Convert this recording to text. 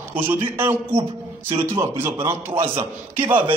Aujourd'hui, un couple se retrouve en prison pendant 3 ans. Qui va